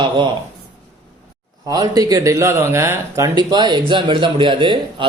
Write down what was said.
ஆகும். Hall ticket இல்லாதவங்க கண்டிப்பாக எக்ஸாம் எழுத முடியாது.